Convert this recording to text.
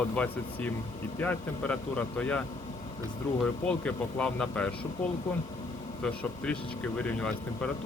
27,5 температура, то я з другої полки поклав на першу полку, то щоб трішечки вирівнялась температура.